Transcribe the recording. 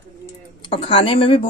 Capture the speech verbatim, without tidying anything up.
और खाने में भी बहुत।